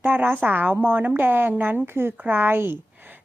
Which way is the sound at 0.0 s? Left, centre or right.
Right.